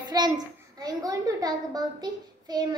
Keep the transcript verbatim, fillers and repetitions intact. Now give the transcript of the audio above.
Friends, I am going to talk about the famous.